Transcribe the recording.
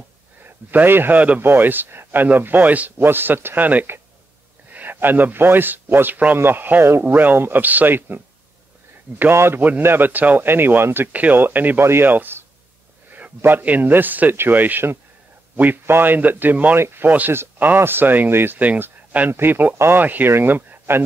They heard a voice, and the voice was satanic. And the voice was from the whole realm of Satan. God would never tell anyone to kill anybody else. But in this situation, we find that demonic forces are saying these things, and people are hearing them, and